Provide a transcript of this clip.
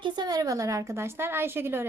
Herkese merhabalar arkadaşlar. Ayşegül.